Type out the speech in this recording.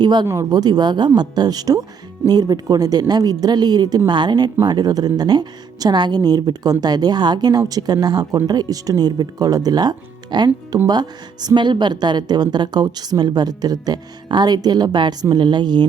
ಇವಾಗ ನೋಡ್ಬೋದು, ಇವಾಗ ಮತ್ತಷ್ಟು ನೀರು ಬಿಟ್ಕೊಂಡಿದೆ. ನಾವು ಇದರಲ್ಲಿ ಈ ರೀತಿ ಮ್ಯಾರಿನೇಟ್ ಮಾಡಿರೋದ್ರಿಂದನೇ ಚೆನ್ನಾಗಿ ನೀರು ಬಿಟ್ಕೊತಾ ಇದೆ. ಹಾಗೆ ನಾವು ಚಿಕನ್ನ ಹಾಕ್ಕೊಂಡ್ರೆ ಇಷ್ಟು ನೀರು ಬಿಟ್ಕೊಳ್ಳೋದಿಲ್ಲ. ಆ್ಯಂಡ್ ತುಂಬ ಸ್ಮೆಲ್ ಬರ್ತಾ ಇರುತ್ತೆ, ಒಂಥರ ಕೌಚ್ ಸ್ಮೆಲ್ ಬರ್ತಿರುತ್ತೆ. ಆ ರೀತಿ ಎಲ್ಲ ಬ್ಯಾಡ್ ಸ್ಮೆಲ್ಲೆಲ್ಲ ಏನು.